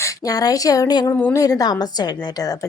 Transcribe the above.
ഞായറാഴ്ച ആയതുകൊണ്ട് ഞങ്ങൾ മൂന്നുപേരും താമസിച്ചാണ് എഴുന്നേറ്റത്. അപ്പം.